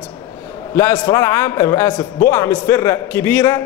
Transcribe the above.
لا اصفرار عام، اسف، بقع مصفره كبيرة.